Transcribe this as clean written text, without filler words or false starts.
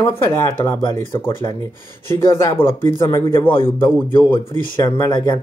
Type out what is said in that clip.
A fele általában elég szokott lenni. És igazából a pizza meg ugye valljuk be úgy jó, hogy frissen, melegen.